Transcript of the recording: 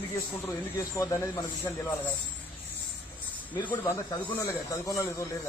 ఎందుకు చేసుకుంటారు, ఎందుకు చేసుకోవద్దు అనేది మన విషయం తెలియాలి కదా. మీరు కూడా అందరు చదువుకున్న వాళ్ళే కదా, చదువుకున్న వాళ్ళు ఎవరు లేరు.